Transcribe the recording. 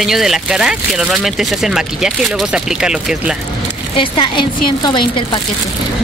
De la cara, que normalmente se hace el maquillaje y luego se aplica lo que es la... Está en 120 el paquete.